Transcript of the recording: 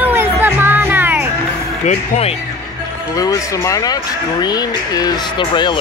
Blue is the Monarch. Good point. Blue is the Monarchs, green is the Railers.